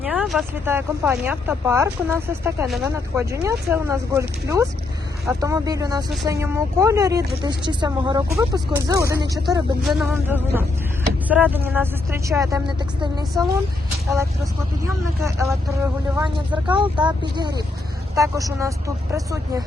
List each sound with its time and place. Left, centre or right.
0.0 s speech: centre
9.8 s a sound: centre
11.3 s speech: centre
14.8 s speech: centre
18.1 s speech: centre